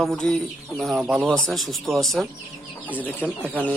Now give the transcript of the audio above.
মোটামুটি ভালো আছে, সুস্থ আছে। এই যে দেখেন এখানে।